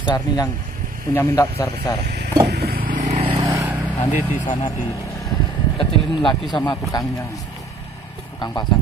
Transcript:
Besar nih yang punya minta besar-besar. Nanti di sana dikecilin lagi sama tukangnya, tukang pasang.